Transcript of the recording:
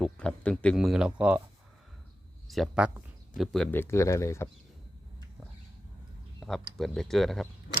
ตุกครับ ตึงๆมือเราก็ เสียบปลั๊กหรือเปิดเบรกเกอร์ได้เลยครับ นะครับ เปิดเบรกเกอร์นะครับ